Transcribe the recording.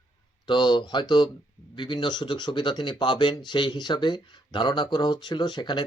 তো হয়তো বিভিন্ন সুযোগ সুবিধা তিনি পাবেন সেই হিসাবে ধারণা করা হচ্ছিল। সেখানে।